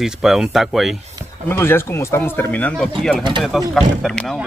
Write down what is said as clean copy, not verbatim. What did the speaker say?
Para un taco ahí. Amigos, ya es como estamos terminando aquí. Alejandra ya está casi terminando.